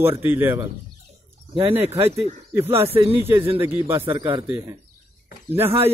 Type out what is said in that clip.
Poverty level, यानी खत इफलास से नीचे ज़िंदगी बसर करते हैं। नहायत।